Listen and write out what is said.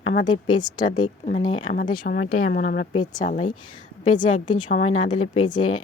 আমাদের পেজটা মানে আমাদের সময়টাই এমন, আমরা পেজ চালাই। পেজে একদিন সময় না দিলে পেজে।